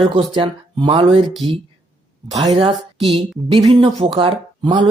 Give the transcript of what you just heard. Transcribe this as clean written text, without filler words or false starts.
Question, malware কি? Virus কি? বিভিন্ন প্রকার।